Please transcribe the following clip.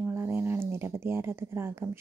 അറിയാനാണ് നിരവധി ആരാധകർ ആകാംക്ഷ.